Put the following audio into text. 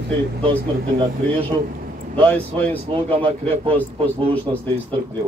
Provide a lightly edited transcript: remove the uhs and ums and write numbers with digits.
Do smrti na križu, daj svojim slugama krepost, poslušnost i strpljivost.